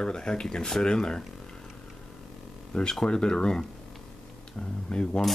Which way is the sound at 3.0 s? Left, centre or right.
Centre.